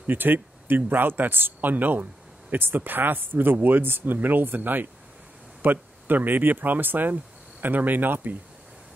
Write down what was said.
You take the route that's unknown. It's the path through the woods in the middle of the night. But there may be a promised land, and there may not be.